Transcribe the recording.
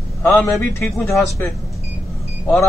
हाँ, मैं भी ठीक हूँ जहाज पे। और।